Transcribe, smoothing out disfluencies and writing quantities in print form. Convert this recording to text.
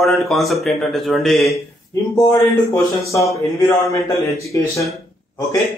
Important concept ఏంటంటే చూడండి, important questions of environmental education. Okay.